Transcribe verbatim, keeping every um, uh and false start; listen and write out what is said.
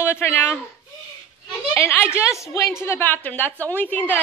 With right now. And I just went to the bathroom. That's the only thing that